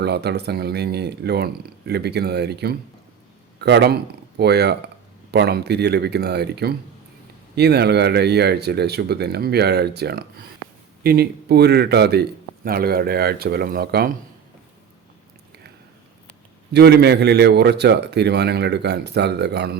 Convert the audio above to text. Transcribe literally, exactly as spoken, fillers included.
തടസ്സങ്ങൾ നീങ്ങി ലോൺ ലഭിക്കുന്നതായിരിക്കും. കടം പോയ പണം തിരികെ ലഭിക്കുന്നതായിരിക്കും. ഈ നാളുകാരുടെ ഈ ആഴ്ചയിലെ ശുഭദിനം വ്യാഴാഴ്ചയാണ്. ഇനി പൂരുരുട്ടാതി നാളുകാരുടെ ആഴ്ചഫലം നോക്കാം. ജോലി മേഖലയിലെ ഉറച്ച തീരുമാനങ്ങളെടുക്കാൻ സാധ്യത കാണുന്നു.